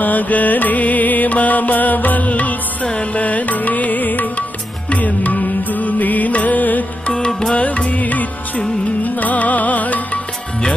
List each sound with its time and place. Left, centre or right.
0.0 s music: left
7.2 s music: centre
7.5 s music: left